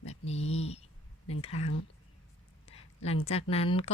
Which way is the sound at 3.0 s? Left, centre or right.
Centre.